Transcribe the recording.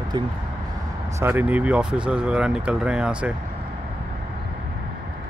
I think सारे navy officers वगैरह निकल रहे हैं यहाँ से।